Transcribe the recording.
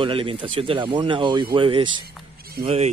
La alimentación de la mona hoy jueves 9 de